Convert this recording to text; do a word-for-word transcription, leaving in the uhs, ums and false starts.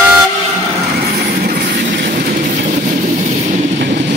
(no speech)